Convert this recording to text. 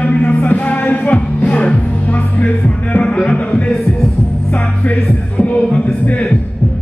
Na saliva. Masquerades, Mandera na other places. Sad faces all over the stage.